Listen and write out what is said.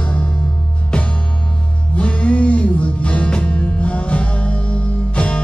We were getting high.